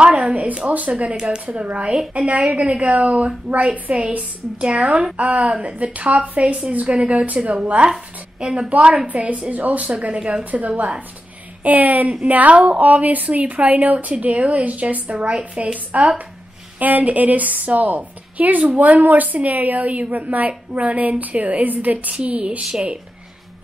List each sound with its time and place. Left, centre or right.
0.0 s a sound: right
0.7 s a woman's voice: right
1.1 s a woman's voice: right
1.4 s a woman's voice: right
10.5 s a woman's voice: right
15.1 s a woman's voice: right
15.6 s a woman's voice: right
22.1 s a woman's voice: right